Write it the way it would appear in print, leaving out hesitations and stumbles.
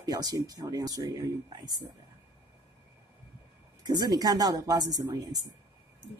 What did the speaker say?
表现漂亮，所以要用白色的。可是你看到的花是什么颜色？